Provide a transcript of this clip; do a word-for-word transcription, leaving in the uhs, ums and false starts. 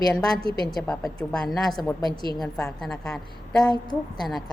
บียนบ้านที่เป็นฉบับปัจจุบันหน้าสมุดบัญชีเงินฝากธนาคารได้ทุกธนาคาร